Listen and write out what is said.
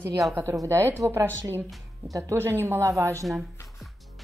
Материал, который вы до этого прошли, это тоже немаловажно.